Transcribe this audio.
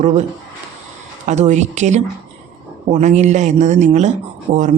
മുറിവ് അതൊരിക്കലും ഉണങ്ങില്ല എന്നത് നിങ്ങൾ ഓർമ്മിക്കുക.